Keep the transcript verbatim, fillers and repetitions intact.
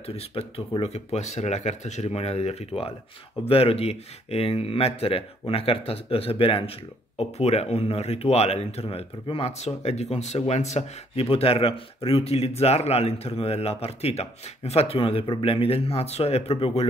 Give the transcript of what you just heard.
Rispetto a quello che può essere la carta cerimoniale del rituale, ovvero di eh, mettere una carta eh, Cyber Angel oppure un rituale all'interno del proprio mazzo e di conseguenza di poter riutilizzarla all'interno della partita. Infatti uno dei problemi del mazzo è proprio quello.